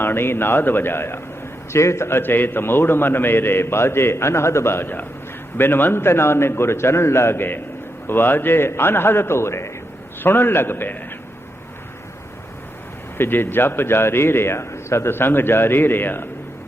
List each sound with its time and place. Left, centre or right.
0.0 s a man's voice: left
13.1 s a man's voice: left